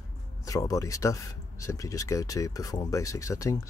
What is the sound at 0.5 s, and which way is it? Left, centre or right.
Speech, centre.